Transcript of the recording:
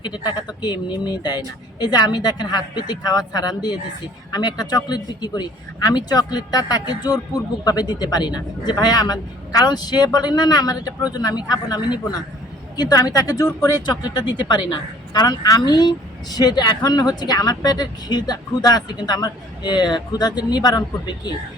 পকেটের টাকা তো কেউ এমনি এমনি দেয় না। এই যে আমি দেখেন হাত পেতে খাওয়া ছাড়ান দিয়ে দিছি, আমি একটা চকলেট বিক্রি করি, আমি চকলেটটা তাকে জোরপূর্বকভাবে দিতে পারি না যে ভাই আমার, কারণ সে বলে না না আমার এটা প্রয়োজন, আমি খাবো না, আমি নিব না। কিন্তু আমি তাকে জোর করে চকলেটটা দিতে পারি না, কারণ আমি সে এখন হচ্ছে কি আমার পেটের ক্ষুধা আছে, কিন্তু আমার ক্ষুধা যে নিবারণ করবে কি?